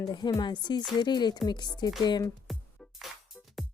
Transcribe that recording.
De hemen sizlere iletmek istedim.